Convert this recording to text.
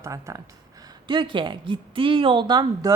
Alternatif. Diyor ki gittiği yoldan